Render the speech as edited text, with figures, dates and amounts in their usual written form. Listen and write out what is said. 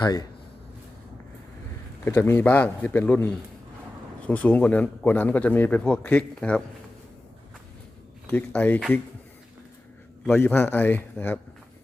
ทย ก็จะมีบ้างที่เป็นรุ่น สูงๆกว่านั้นก็จะมีเป็นพวกคลิกนะครับ คลิก i คลิก 125 i นะครับ